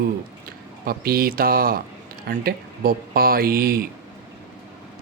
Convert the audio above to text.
పపీతా అంటే బొప్పాయి.